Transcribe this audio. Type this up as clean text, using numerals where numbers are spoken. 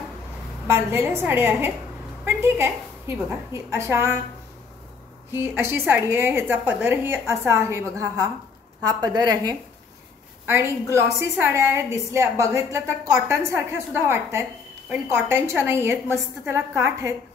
बांधलेल्या साड्या आहेत, पण ठीक आहे. ही बघा, ही अशी साडी आहे. ह्याचा पदरही असा आहे बघा, हा पदर आहे आणि ग्लॉसी साड्या आहेत. दिसल्या बघितलं तर कॉटन सारख्या सुद्धा वाटत आहेत, पण कॉटनच्या नाही आहेत. मस्त त्याला काठ आहेत.